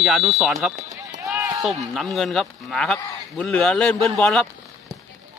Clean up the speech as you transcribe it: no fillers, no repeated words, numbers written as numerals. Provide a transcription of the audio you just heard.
ยานุสรณ์ครับ ส้มน้ำเงินครับมาครับ บุญเหลือเล่นเบิ้ลบอลครับ